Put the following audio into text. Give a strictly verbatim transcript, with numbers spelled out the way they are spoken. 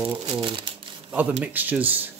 or, or other mixtures.